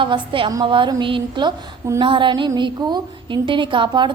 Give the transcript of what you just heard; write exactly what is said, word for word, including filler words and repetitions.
వస్తే అమ్మవారు మీ ఇంట్లో ఉన్నారని, మీకు ఇంటిని కాపాడు.